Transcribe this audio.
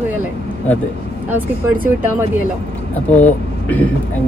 അല്ലേ? അതെ, അത് സ്കിപ്പ് അടിച്ച് വിട്ടാൽ മതിയല്ലോ. അപ്പോൾ.